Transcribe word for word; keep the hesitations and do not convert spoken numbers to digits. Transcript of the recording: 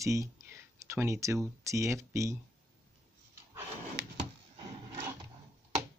T twenty-two T F P.